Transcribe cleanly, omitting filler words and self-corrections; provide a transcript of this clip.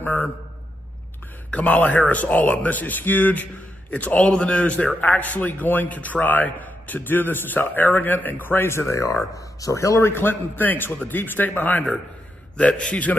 Kamala Harris, all of them. This is huge. It's all over the news. They're actually going to try to do this. This is how arrogant and crazy they are. So Hillary Clinton thinks, with the deep state behind her, that she's going to